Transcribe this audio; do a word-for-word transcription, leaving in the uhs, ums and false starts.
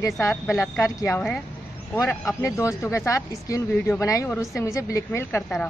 मेरे साथ बलात्कार किया है और अपने दोस्तों के साथ स्क्रीन वीडियो बनाई और उससे मुझे ब्लैकमेल करता रहा।